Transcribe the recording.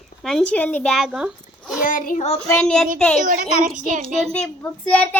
మంచిగా ఉంది bag. Open చేస్తే కూడా correct ఉంది. బుక్స్ పెడితే.